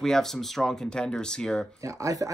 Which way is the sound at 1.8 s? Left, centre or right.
Right.